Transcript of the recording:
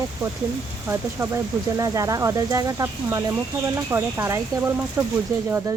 কঠিন, হয়তো সবাই বুঝে না, যারা ওদের জায়গাটা মানে মোকাবেলা করে তারাই কেবলমাত্র বুঝে যে ওদের।